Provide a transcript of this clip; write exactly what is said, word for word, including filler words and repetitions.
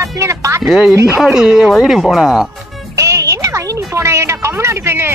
ஏய் என்னடி வைடி போன? ஏய் என்ன வைடி போன? ஏன்டா கம்முனாடி பெண்ணு.